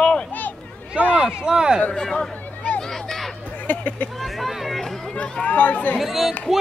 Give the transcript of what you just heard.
Sean, slide. Carson. Get it in quick.